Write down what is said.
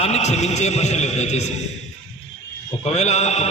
దాన్ని క్షమించే ప్రశ్న లేదు దయచేసి. ఒకవేళ.